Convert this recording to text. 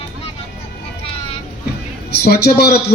Swachh Bharat.